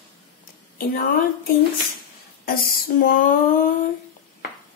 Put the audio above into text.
In all things, a small.